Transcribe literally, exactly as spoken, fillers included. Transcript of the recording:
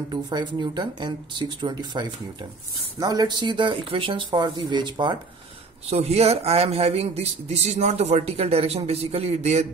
two five Newton and six twenty-five Newton. Now let's see the equations for the wedge part. So here I am having this, this is not the vertical direction, basically they,